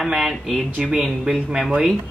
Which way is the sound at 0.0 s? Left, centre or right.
Centre.